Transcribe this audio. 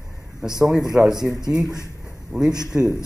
Mas são livros raros e antigos, livros que